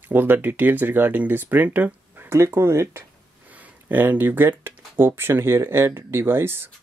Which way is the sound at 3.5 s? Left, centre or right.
Right.